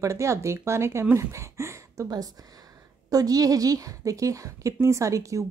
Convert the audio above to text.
पड़ती है, आप देख पा रहे हैं कैमरे पे। तो बस, तो ये है जी, देखिए कितनी सारी क्यूब।